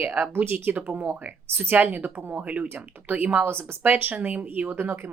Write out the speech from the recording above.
Будь-які допомоги, соціальні допомоги людям, тобто і малозабезпеченим, і одиноким.